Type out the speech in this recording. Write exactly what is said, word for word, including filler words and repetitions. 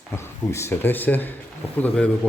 Bax, bu hissədə isə bax burada belə bir boş.